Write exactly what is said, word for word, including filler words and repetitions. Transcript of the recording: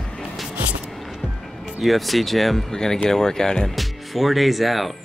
U F C gym, we're gonna get a workout in. Four days out.